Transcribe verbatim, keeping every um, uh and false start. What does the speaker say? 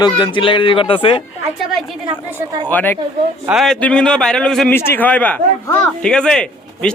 লোকজন চিল্লাচিল্লি করতেছে। আচ্ছা ভাই, যেদিন আপনার সাথে অনেক। এই, তুমি কিন্তু বাইরের লোক মিষ্টি খাওয়াইবা, ঠিক আছে?